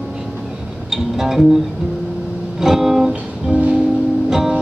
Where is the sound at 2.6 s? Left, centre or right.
Centre.